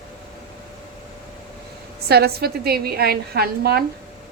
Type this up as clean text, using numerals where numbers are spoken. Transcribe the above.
Saraswati Devi and Hanuman.